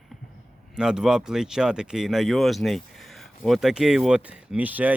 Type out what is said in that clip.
На два плеча такий надіжний. Отакий от мішечок.